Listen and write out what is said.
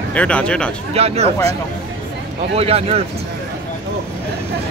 Air dodge, air dodge. He got nerfed. My boy got nerfed.